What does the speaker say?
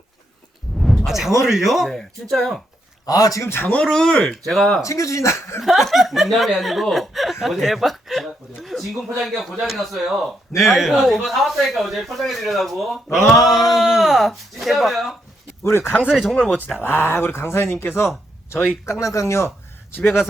아, 장어를요? 네, 진짜요. 아, 지금 장어를 제가 챙겨주신다. 농담이 아니고 어제 대박. 제가 어제 진공 포장기가 고장이 났어요. 네. 아이고. 이거 사왔다니까 어제 포장해 드리려고. 아, 진짜로요. 우리 강산이 정말 멋지다. 와, 우리 강산이님께서 저희 깡랑깡녀 집에 가서.